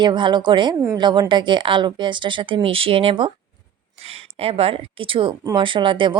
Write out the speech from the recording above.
ভালো করে লবণটাকে আলু পেঁয়াজটার সাথে মিশিয়ে নেব। এবার কিছু মশলা দেব।